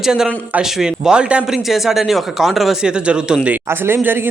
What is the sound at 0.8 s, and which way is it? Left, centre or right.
Speech, centre.